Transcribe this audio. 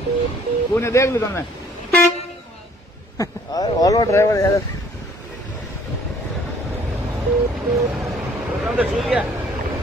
कोने देख ली तुमने? अरे, वोल्वो ड्राइवर यार। तुम तो चूतिया।